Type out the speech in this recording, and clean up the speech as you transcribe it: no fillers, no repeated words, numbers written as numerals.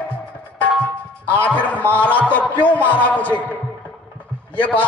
आखिर मारा तो क्यों मारा मुझे? ये बात।